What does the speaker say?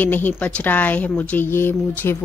नहीं पच रहा है, मुझे ये मुझे वो।